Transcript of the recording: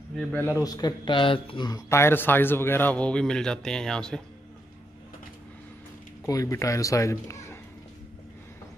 ये बेलारूस के tyre size वगैरह वो भी मिल जाते हैं यहाँ से, कोई भी टायर साइज़।